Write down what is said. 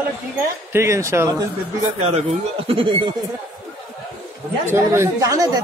ठीक है, ठीक है इंशाअल्लाह। डिब्बी का क्या रखूंगा। चल भाई। जाने दे।